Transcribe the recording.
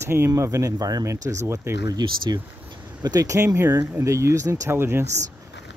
Tame of an environment as what they were used to. But they came here and they used intelligence.